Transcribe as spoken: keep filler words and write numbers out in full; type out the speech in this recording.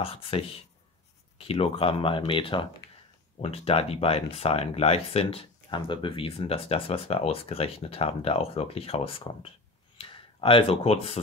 achtzig Kilogramm mal Meter. Und da die beiden Zahlen gleich sind, haben wir bewiesen, dass das, was wir ausgerechnet haben, da auch wirklich rauskommt. Also kurz